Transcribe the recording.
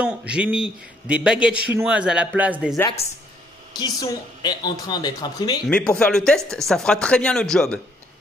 J'ai mis des baguettes chinoises à la place des axes qui sont en train d'être imprimés. Mais pour faire le test, ça fera très bien le job.